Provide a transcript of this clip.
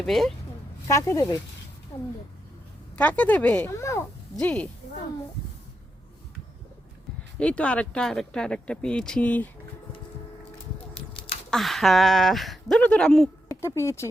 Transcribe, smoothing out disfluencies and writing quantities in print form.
দেবে? কাকে দেবে? কাকে দেবে? জি, এই তো আরেকটা আরেকটা আরেকটা পেয়েছি। আহা, ধরো ধরো আম্মু, একটা পেয়েছি।